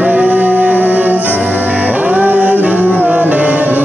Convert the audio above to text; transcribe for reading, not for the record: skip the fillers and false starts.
Alleluia.